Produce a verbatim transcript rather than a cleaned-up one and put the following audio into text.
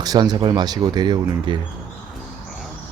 박수 한 사발 마시고 내려오는 길.